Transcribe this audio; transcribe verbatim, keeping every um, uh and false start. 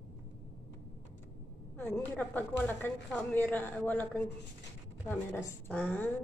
Ang hirap pag wala kang camera, wala kang camera stand.